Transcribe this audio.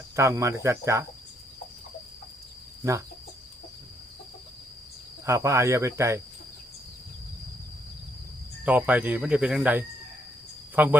ตั้งมั่นสัจจะ นะ พระอริยเมตไตร ต่อไปนี่มันจะเป็นจั่งใด ฟังเบิ่ง